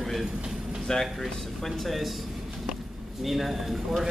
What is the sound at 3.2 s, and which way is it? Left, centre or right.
Speech, centre.